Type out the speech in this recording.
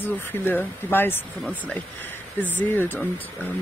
So viele, die meisten von uns sind echt beseelt und